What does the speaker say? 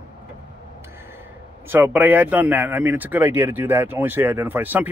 So, but I had done that. I mean, it's a good idea to do that. Only so you identify. Some people.